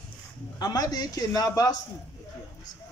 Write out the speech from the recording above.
Amma da yake na ba su.